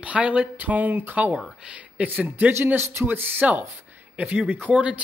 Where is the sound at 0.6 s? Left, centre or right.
Right.